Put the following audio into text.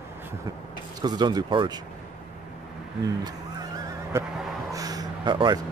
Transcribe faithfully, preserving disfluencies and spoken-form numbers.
It's because I don't do porridge. Mm. All right.